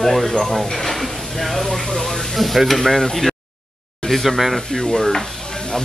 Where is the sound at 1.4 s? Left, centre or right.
Centre.